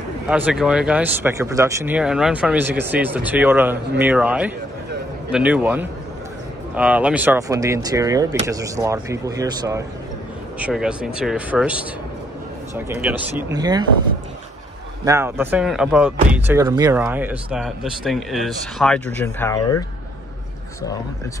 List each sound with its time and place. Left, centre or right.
0.3 s speech: centre
15.0 s speech: centre